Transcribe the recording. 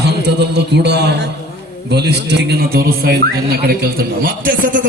ಹಂತದಲ್ಲೂ ಕೂಡ ಬಲಿಷ್ಠ ತೋರಿಸ್ತಾ ಇದೆ ಜನ ಕಡೆ ಕೆಲಸ. ಮತ್ತೆ ಸತತ.